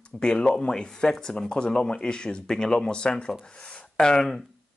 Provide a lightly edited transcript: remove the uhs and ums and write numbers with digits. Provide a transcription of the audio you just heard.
be a lot more effective and cause a lot more issues, being a lot more central.